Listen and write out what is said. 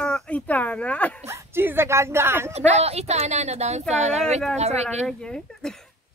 Itana. 3 seconds gone. No, Itana no dancehall, a reggae.